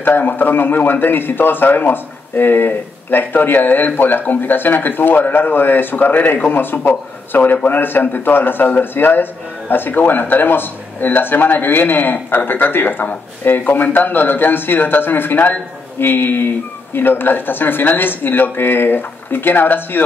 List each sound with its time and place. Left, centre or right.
0.0 s a man's voice: left